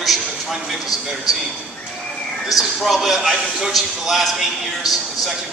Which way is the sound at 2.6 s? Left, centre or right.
Centre.